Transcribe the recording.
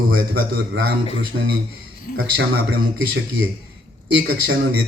હોય અથવા તો રામ કૃષ્ણની કક્ષામાં આપણે મૂકી શકીએ એ કક્ષાનું.